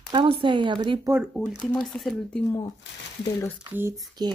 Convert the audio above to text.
Vamos a abrir por último. Este es el último de los kits que